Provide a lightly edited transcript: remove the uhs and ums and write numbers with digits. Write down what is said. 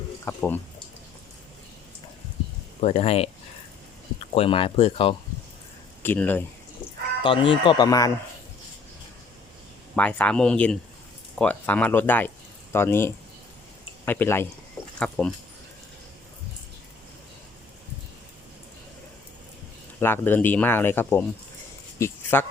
ครับผม เพื่อจะให้ กล้วยไม้พืชเขา กินเลย ตอนนี้ก็ประมาณ บ่าย 3 โมงเย็น ก็สามารถลดได้ ตอนนี้ ไม่เป็นไรครับผม รากเดินดีมากเลยครับผม อีกสัก